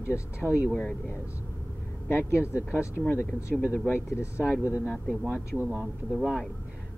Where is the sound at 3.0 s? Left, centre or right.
Centre.